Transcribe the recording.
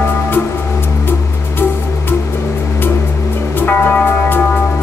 (no speech)